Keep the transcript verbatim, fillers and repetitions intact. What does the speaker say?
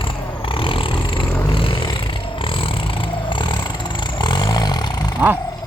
เอา